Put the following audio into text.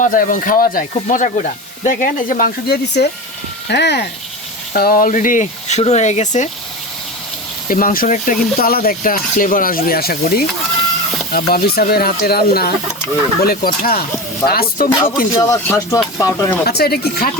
যায় এবং খাওয়া যায় খুব মজা করে। দেখেন এই যে মাংস দিয়ে দিছে, হ্যাঁ অলরেডি শুরু হয়ে গেছে। এই মাংসের একটা কিন্তু আলাদা একটা ফ্লেভার আসবে আশা করি। বাবি সাহেবের হাতে রান্না বলে কথা। আজ তো মোরগ কিন্তু। আবার ফার্স্ট ওয়াশ পাউডারের মতো। আচ্ছা, এটা কি খাঁটি?